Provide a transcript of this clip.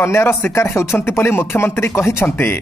ଅନ୍ୟାୟର ଶିକାର ହେଉଛନ୍ତି ବୋଲି ମୁଖ୍ୟମନ୍ତ୍ରୀ କହିଛନ୍ତି।